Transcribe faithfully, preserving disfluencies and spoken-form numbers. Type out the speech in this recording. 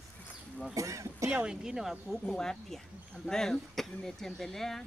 Pia wengine wako huko wapya ambayo nimetembelea.